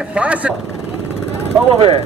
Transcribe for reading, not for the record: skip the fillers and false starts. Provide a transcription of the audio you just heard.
Fácil. Vamos ver.